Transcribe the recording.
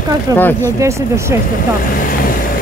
Kad probudio? Od 10 do 6, jel tako?